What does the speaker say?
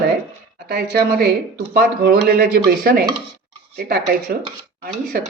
आहे. आता याच्यामध्ये तुपात घोळवलेलं जे बेसन आहे ते टाकायचं आणि.